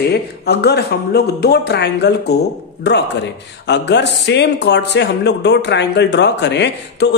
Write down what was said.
अगर हम लोग दो ट्रायंगल को ड्रॉ करें, अगर सेम कॉर्ड से हम लोग दो ट्रायंगल ड्रॉ करें तो।